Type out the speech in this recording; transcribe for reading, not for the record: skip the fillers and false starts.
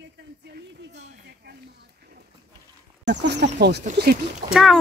Apposta apposta, tu sei piccolo. Ciao.